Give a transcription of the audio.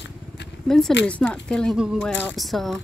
Vincent is not feeling well, so.